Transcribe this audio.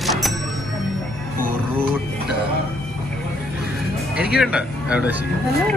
പൊറോട്ട എനിക്ക് വേണ്ട, അവിടെ.